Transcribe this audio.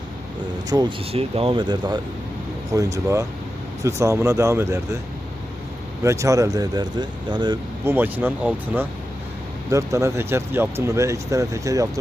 Çoğu kişi devam ederdi koyunculuğa, süt sağımına devam ederdi ve kar elde ederdi. Yani bu makinenin altına 4 tane teker yaptın mı ve 2 tane teker yaptın.